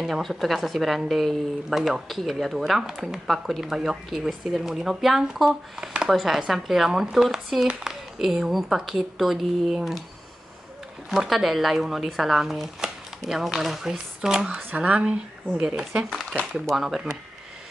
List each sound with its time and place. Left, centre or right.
0.1 s speech: centre
11.1 s speech: centre
14.8 s speech: right
16.7 s speech: centre